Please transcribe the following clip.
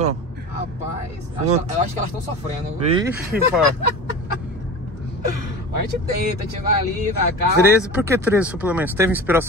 Rapaz, eu acho que elas estão sofrendo, viu? Ixi, pai. A gente tenta, a gente vai ali, vai cá. 13, por que 13 suplementos? Teve inspiração?